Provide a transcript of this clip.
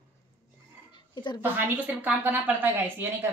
तो हानि को सिर्फ काम करना पड़ता है गाइस, ये नहीं।